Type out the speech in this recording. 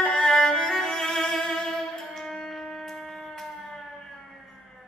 (no speech)